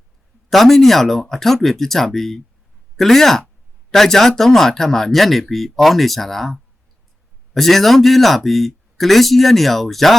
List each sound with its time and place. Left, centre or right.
0.5 s speech: centre